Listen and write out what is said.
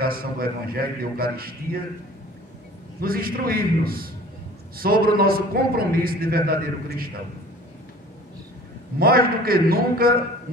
Pregação do Evangelho, de Eucaristia, nos instruir-nos sobre o nosso compromisso de verdadeiro cristão. Mais do que nunca,